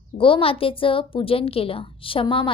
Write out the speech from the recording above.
गोमातेचं पूजन केलं. क्षमा.